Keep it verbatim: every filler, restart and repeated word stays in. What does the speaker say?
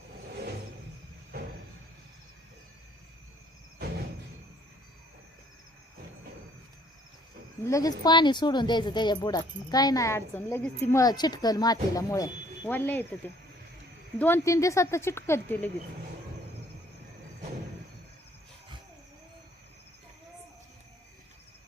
लगेच पाणी सोडून द्यायचं त्याच्या बुडात, काय नाही अडचण. लगेच ती म चिटकल मातीला, मुळ्या वल्ल्या येतं ते दोन तीन दिवसात तर चिटकल ती लगेच.